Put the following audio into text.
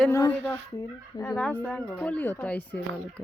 কলিও তো আইছে ভালো।